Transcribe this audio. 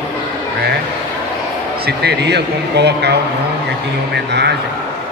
Né? Se teria como colocar o nome aqui em homenagem.